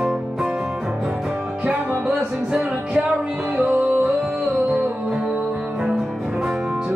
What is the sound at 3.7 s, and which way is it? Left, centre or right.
Music, right.